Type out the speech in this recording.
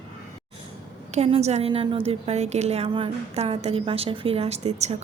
কেন জানি না নদীর পাড়ে গেলে আমার তাড়াতাড়ি বাসায় ফিরে আসতে ইচ্ছা।